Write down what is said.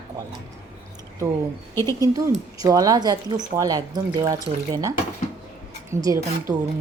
কলা। তো এতে কিন্তু জলা জাতীয় ফল একদম দেওয়া চলবে না, যেরকম তরমুজ।